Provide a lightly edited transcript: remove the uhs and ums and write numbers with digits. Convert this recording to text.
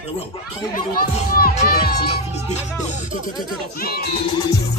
Cold nigga with the flow.